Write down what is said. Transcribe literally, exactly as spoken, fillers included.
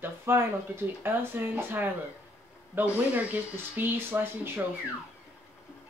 The finals between Elsa and Tyler. The winner gets the speed slicing trophy.